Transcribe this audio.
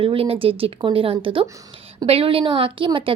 ಬೆಳ್ಳುಳ್ಳಿನ ಜಜ್ಜಿ ಇಟ್ಕೊಂಡಿರೋ ಅಂಥದ್ದು ಬೆಳ್ಳುಳ್ಳಿನೂ ಹಾಕಿ ಮತ್ತು.